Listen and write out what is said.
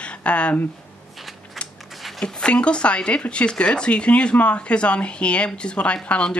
It's single-sided, which is good, so you can use markers on here, which is what I plan on